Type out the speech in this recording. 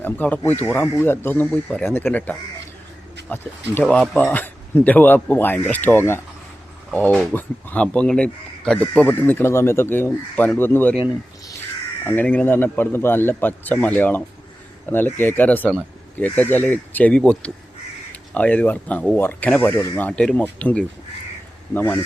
നമുക്ക് അവിടെ പോയി തൂറാൻ പോയി അതൊന്നും പോയി പറയാൻ നിൽക്കണ്ടട്ടാ. എന്റെ വാപ്പ ഭയങ്കര സ്ട്രോങ്ങാ. ഓ, അപ്പം ഇങ്ങനെ കടുപ്പപ്പെട്ട് നിൽക്കുന്ന സമയത്തൊക്കെ പന്നോട് വന്ന് പറയാണ് അങ്ങനെ ഇങ്ങനെ പറഞ്ഞാൽ പറഞ്ഞപ്പോൾ നല്ല പച്ച മലയാളം, നല്ല കേൾക്കാൻ രസമാണ്. കേൾക്കാൻ ചെവി പൊത്തും. ആ ഏത് വർത്താനം. ഓ, ഉറക്കനെ പറയുള്ളൂ, നാട്ടുകാർ മൊത്തം കേൾക്കും. എന്നാൽ.